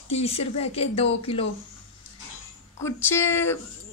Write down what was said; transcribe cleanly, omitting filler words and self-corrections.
30 रुपए के 2 किलो। कुछ।